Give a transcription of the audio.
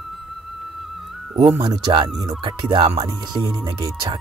ಓ ಮನುಜ, ನೀನು ಕಟ್ಟಿದ ಮನೆಯಲ್ಲೇ ನಿನಗೆ ಜಾಗ.